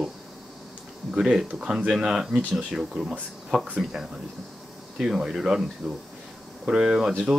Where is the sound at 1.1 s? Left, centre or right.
Centre.